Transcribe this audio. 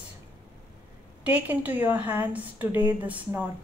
Take into your hands today this knot.